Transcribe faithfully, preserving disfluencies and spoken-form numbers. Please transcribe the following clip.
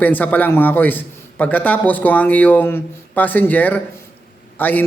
Kumpiyansa pa lang, mga koys. Pagkatapos, kung ang iyong passenger ay